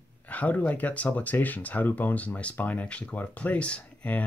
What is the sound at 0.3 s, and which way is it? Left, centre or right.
Speech, centre.